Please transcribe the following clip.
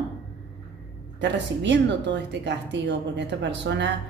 Está recibiendo todo este castigo porque esta persona